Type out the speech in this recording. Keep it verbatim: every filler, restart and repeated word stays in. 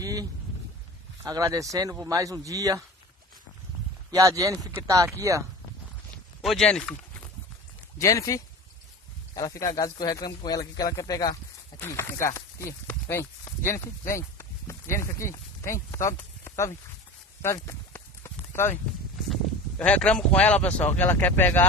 Aqui, agradecendo por mais um dia. E a Jennifer que tá aqui, ó. Ô Jennifer. Jennifer. Ela fica gás que eu reclamo com ela aqui, que ela quer pegar. Aqui, vem cá, aqui, vem. Jennifer, vem. Jennifer aqui, vem, sobe, sobe, sobe, sobe. Eu reclamo com ela, pessoal, que ela quer pegar.